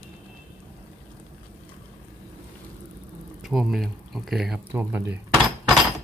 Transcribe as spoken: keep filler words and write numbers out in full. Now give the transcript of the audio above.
ท่วมยังโอเคครับท่วมพอดี